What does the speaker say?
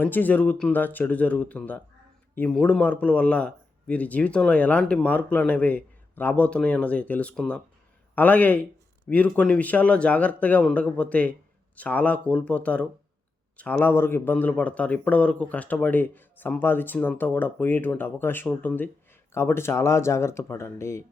మంచి జరుగుతుందా, చెడు జరుగుతుందా, ఈ మూడు మార్పుల వల్ల వీరి జీవితంలో ఎలాంటి మార్పులు అనేవి రాబోతున్నాయి అన్నది తెలుసుకుందాం. అలాగే వీరు కొన్ని విషయాల్లో జాగ్రత్తగా ఉండకపోతే చాలా కోల్పోతారు, చాలా వరకు ఇబ్బందులు పడతారు. ఇప్పటి వరకు కష్టపడి సంపాదించిందంతా కూడా పోయేటువంటి అవకాశం ఉంటుంది. కాబట్టి చాలా జాగ్రత్త పడండి.